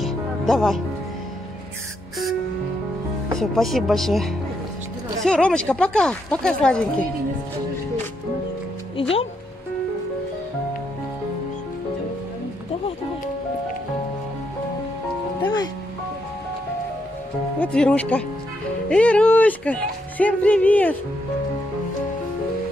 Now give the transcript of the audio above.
Давай. Все, спасибо большое. Все, Ромочка, пока. Пока, сладенький. Идем? Давай, давай. Давай. Вот Верушка. Веруська, всем привет.